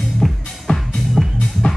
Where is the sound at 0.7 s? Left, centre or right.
Left.